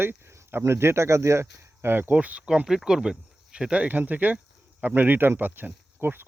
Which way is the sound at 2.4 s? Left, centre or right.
Centre.